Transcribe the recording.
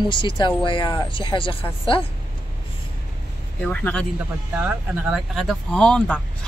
موشي تا هو شي حاجة خاصة. ايوا حنا غاديين دابا للدار، أنا غادا في هوندا.